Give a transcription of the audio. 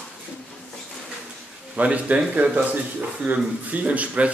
Weil ich denke, dass ich für vielen spreche.